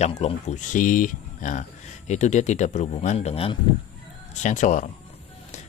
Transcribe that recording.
Cangklong busi. Nah, itu dia tidak berhubungan dengan sensor.